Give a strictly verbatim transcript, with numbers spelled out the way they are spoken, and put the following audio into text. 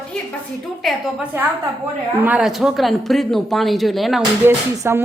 ઠીક, પછી તૂટે તો પછી આવતા પોરે. મારા છોકરાને ફ્રીજનું પાણી જોઈ એટલે એના હું દેશી સમૂહ.